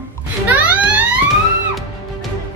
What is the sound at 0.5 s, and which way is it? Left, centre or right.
Music, centre.